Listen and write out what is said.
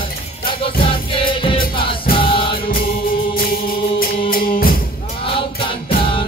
Las cosas que le pasaron a un cantante.